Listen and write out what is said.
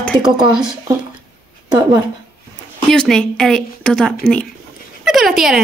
Koko alue. Varmaan. Just niin, eli tota, niin. Mä kyllä tiedän.